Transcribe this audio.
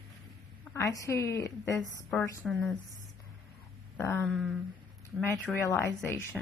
I see this person as materialization.